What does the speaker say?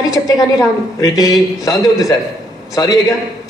చెప్తే గానీ రాను. ప్రీతి. దాందే ఉంది సార్, సారీ ఏగా.